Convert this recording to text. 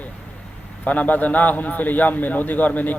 ফানাবাদনাহুম feel yummy, নদী গর্ভে।